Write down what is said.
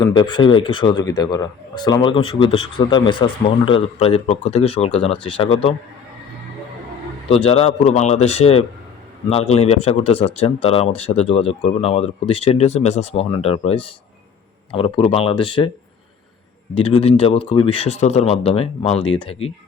ব্যবসায়ী ভাইকে সহযোগিতা করা। আসসালামু আলাইকুম সুপ্রিয় দর্শক শ্রোতা, মেসার্স মোহন এন্টারপ্রাইজের পক্ষ থেকে সকলকে জানাচ্ছি স্বাগতম। তো যারা পুরো বাংলাদেশে নারকেল নিয়ে ব্যবসা করতে চাচ্ছেন তারা আমাদের সাথে যোগাযোগ করবেন। আমাদের প্রতিষ্ঠানটি হচ্ছে মেসার্স মোহন এন্টারপ্রাইজ। আমরা পুরো বাংলাদেশে দীর্ঘদিন যাবৎ খুবই বিশ্বস্ততার মাধ্যমে মাল দিয়ে থাকি।